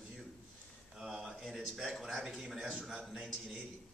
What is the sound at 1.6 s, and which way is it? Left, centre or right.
A man's voice, centre.